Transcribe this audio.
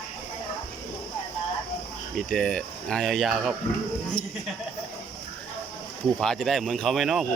มีแต่งายาวๆครับ ภูผาจะได้เหมือนเขาไหมเนาะ?